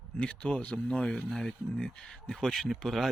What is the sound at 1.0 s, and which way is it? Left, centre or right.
Speech, centre.